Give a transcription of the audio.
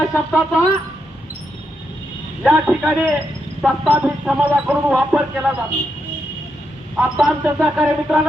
शब्दाचा या ठिकाणी प्रस्थापित समाजाकडून वापर केला जातो. आता आमच्या सहकारी मित्रांना.